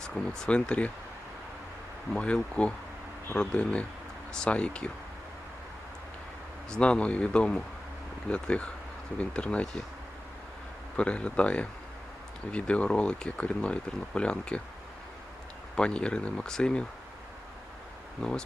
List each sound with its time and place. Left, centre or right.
0.0 s speech: centre
2.1 s speech: centre
6.7 s speech: centre
10.9 s speech: centre
15.7 s speech: centre
18.2 s speech: centre